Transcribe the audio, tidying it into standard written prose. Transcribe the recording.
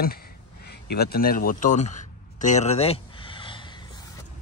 Y va a tener el botón TRD.